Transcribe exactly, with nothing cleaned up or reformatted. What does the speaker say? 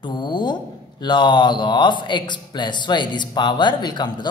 two log of x plus y. This power will come to the